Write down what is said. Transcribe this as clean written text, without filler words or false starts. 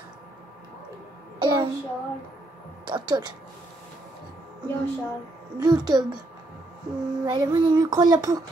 Eller Jag kör. Dator. Jag kör. Youtube. Eller vad ni nu kollar på.